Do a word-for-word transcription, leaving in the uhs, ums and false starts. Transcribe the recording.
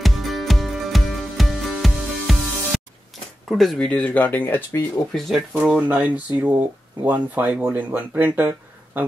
Today's video is regarding H P OfficeJet Pro nine zero one five all-in-one printer. I'm